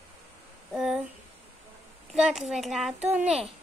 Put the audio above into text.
Tot verlato, ne.